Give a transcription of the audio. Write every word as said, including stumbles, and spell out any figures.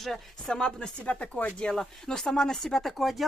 Сама бы на себя такое одела. Но сама на себя такое одела.